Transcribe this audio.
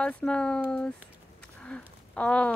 Cosmos. Oh.